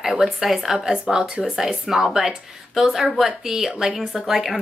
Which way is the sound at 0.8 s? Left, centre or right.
Centre.